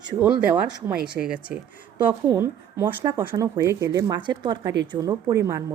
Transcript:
ঝোল দেওয়ার সময় এসে গেছে। তখন মশলা কষানো হয়ে গেলে মাছের তরকারির জন্য পরিমাণ।